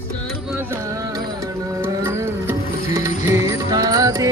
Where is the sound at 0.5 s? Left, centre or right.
Centre.